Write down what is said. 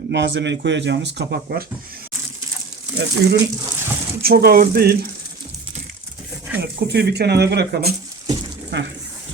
Malzemeyi koyacağımız kapak var. Evet, ürün çok ağır değil. Evet, kutuyu bir kenara bırakalım. Heh.